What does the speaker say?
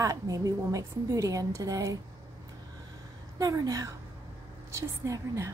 Maybe we'll make some boudin today. Never know. Just never know.